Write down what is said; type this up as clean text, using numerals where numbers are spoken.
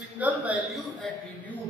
Single value attribute.